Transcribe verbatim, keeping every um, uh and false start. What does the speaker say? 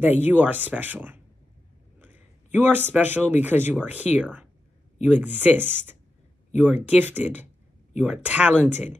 That you are special. You are special because you are here. You exist. You are gifted. You are talented.